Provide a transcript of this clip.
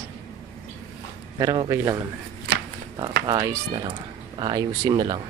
Pero okay lang naman. Paayos na lang. Aayusin na lang.